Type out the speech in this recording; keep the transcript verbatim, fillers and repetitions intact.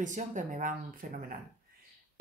Prisión que me van fenomenal.